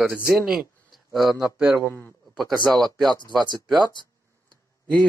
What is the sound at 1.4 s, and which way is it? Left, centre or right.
Speech, centre.